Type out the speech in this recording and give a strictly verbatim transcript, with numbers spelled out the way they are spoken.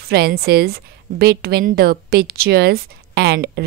Differences between the pictures and.